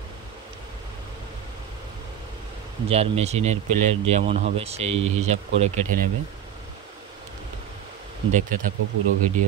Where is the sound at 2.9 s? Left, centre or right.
Right.